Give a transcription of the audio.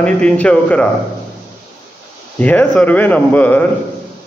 आनी 311 हे survey number.